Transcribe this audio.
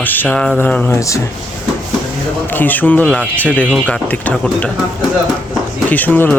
অসাধারণ হয়েছে, কি সুন্দর লাগছে দেখুন কার্তিক ঠাকুরটা, কি সুন্দর।